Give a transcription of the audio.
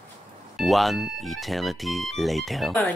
One eternity later.